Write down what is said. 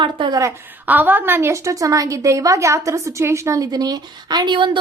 ಮಾಡ್ತಾ ಇದಾರೆ. ಅವಾಗ ನಾನು ಎಷ್ಟು ಚೆನ್ನಾಗಿದ್ದೆ, ಇವಾಗ ಯಾವ ತರ ಸಿಚುಯೇಷನ್ ಅಲ್ಲಿ ಇದ್ದೀನಿ. ಅಂಡ್ ಈ ಒಂದು.